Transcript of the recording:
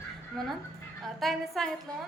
म्हणून ताईने सांगितलं. म्हणून.